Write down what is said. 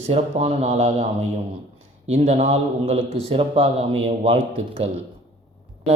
சிறப்பான நாளாக அமையும். இந்த நாள் உங்களுக்கு சிறப்பாக அமைய வாழ்த்துக்கள்.